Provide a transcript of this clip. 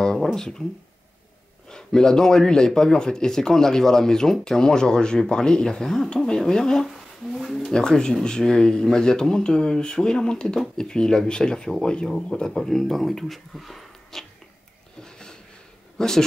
Voilà, c'est tout. Mais la dent, ouais, lui, il l'avait pas vu en fait. Et c'est quand on arrive à la maison, qu'à un moment, genre, je lui ai parlé, il a fait: ah, attends, regarde, regarde, regarde. Et après, il m'a dit: attends, monte, souris là, monte tes dents. Et puis il a vu ça, il a fait: ouais, yo, gros, t'as perdu une dent et tout. Je sais pas quoi. Ouais, c'est